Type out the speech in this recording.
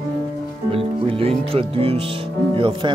Will you introduce your family?